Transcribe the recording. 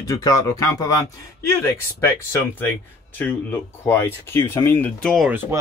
Ducato campervan, you'd expect something to look quite cute. I mean, the door as well.